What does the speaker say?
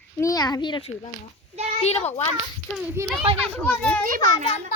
นี่อ่ะพี่เราถือบ้างเนาะพี่เราบอกว่าช่วงนี้พี่ไม่ค่อยได้ถือ นี่บ่อน้ำ